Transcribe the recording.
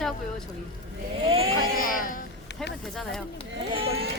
하고요, 저희. 행복하게만 살면 되잖아요.